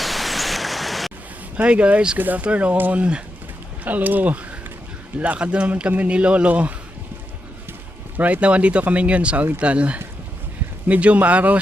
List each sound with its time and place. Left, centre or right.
0.0 s pink noise: centre
1.6 s speech: right
2.1 s speech: right
3.8 s speech: right
8.1 s speech: right